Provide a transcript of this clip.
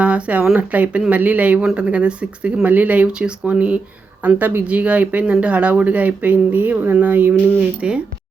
7 అట్లా అయిపోయింది. మళ్ళీ లైవ్ ఉంటుంది కదా 6కి, మళ్ళీ లైవ్ చూసుకొని అంతా బిజీగా అయిపోయిందండి, హడావుడిగా అయిపోయింది నిన్న ఈవినింగ్ అయితే.